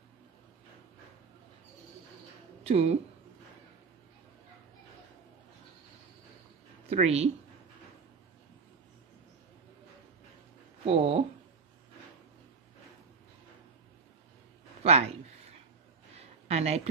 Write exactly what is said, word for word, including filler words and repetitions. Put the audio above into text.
two, three, four, five, and I